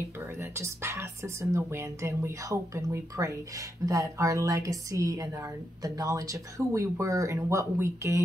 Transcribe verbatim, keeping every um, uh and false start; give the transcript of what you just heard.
That just passes in the wind, and we hope and we pray that our legacy and our the knowledge of who we were and what we gave.